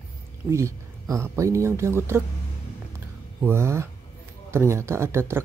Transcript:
Widih, apa ini yang diangkut truk? Wah, ternyata ada truk.